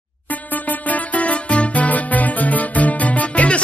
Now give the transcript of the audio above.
In the